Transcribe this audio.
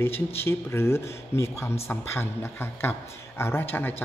Relationship หรือมีความสัมพันธ์นะคะกับราชอาณาจักร